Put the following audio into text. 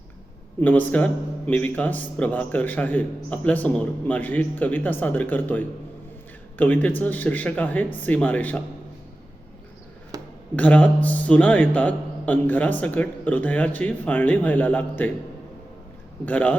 नमस्कार, मी विकास प्रभाकर शाहीर आपल्यासमोर माझी एक कविता सादर करतोय. कवितेचं शीर्षक आहे सीमारेषा. घरात सुना येतात अन घरासकट हृदयाची फाळणी व्हायला लागते. घरात.